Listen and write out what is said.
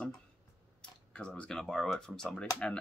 Because I was going to borrow it from somebody. And